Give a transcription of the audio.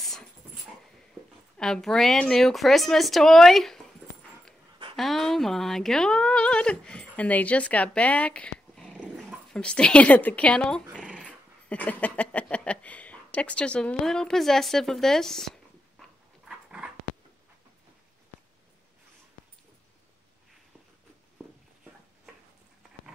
A brand new Christmas toy. Oh my God. And they just got back from staying at the kennel. Dexter's a little possessive of this.